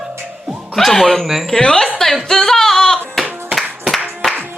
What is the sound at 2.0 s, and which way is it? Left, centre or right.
Singing, centre.